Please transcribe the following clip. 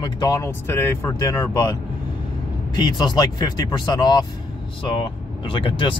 McDonald's today for dinner, but pizza's like 50% off, so there's like a discount.